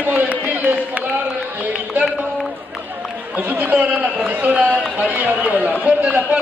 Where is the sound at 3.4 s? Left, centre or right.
Right.